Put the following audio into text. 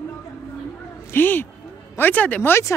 მოიცადე, მოიცა.